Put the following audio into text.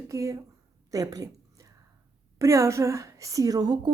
Такі теплі. Пряжа сірого.